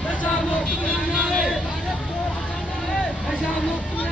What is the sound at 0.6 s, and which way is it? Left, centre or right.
Vehicle, left.